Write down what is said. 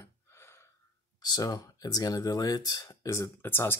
So it's gonna delete. It's asking.